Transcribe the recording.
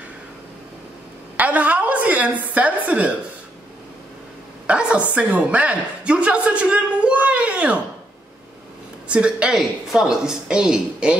And how is he insensitive? That's a single man. You just said you didn't want him. See, the A, fellas, A.